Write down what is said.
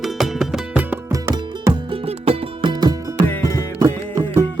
প্রেমেরই।